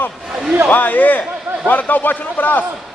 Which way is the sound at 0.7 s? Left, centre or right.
Left.